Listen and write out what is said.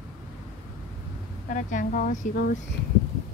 トラちゃんゴシゴシ。